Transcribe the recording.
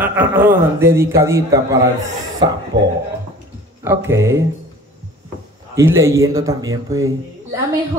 Dedicadita para el sapo. Ok. Y leyendo también, pues. La mejor.